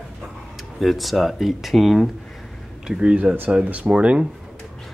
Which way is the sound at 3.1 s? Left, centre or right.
Right.